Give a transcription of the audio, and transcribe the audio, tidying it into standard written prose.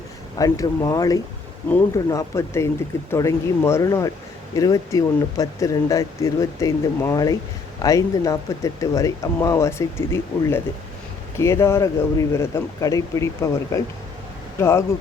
அன்று மாலை 3:45க்கு தொடங்கி மறுநாள் 21/10/2025 மாலை 5:48 வரை அமாவாசை திதி உள்ளது. கேதார கௌரி விரதம் கடைபிடிப்பவர்கள் ராகு.